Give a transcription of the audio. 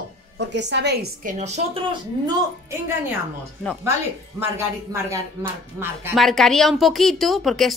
Porque sabéis que nosotros no engañamos. No. ¿Vale? Marcaría un poquito, porque.